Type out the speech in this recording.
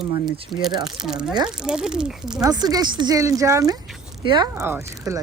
Anneciğim, yere atmayalım ya. Ne bileyim. Nasıl geçti Ceylin cami? Ya? Aa,